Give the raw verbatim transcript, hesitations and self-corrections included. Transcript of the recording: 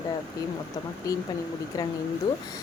அப்படியே மொத்தமாக க்ளீன் பண்ணி முடிக்கிறாங்க இந்து.